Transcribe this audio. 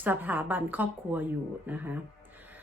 สถาบันครอบครัวอยู่นะคะ